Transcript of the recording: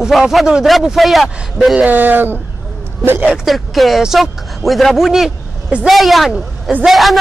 وفضلوا يضربوا فيا بال electric shock ويضربوني. إزاي يعني؟ إزاي أنا؟